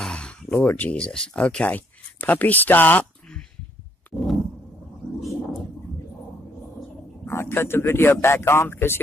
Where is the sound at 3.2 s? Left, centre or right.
Centre.